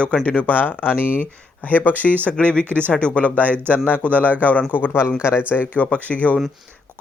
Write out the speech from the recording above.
Continue पहा. आणि हे पक्षी सगळे विक्रीसाठी उपलब्ध आहेत. ज्यांना कुणाला गावरान कुक्कुटपालन करायचं आहे किंवा पक्षी घेऊन.